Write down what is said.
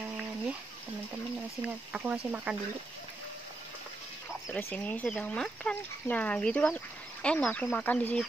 Ya, teman-teman, aku ngasih makan dulu. Terus ini sedang makan. Nah, gitu kan enak makan di situ.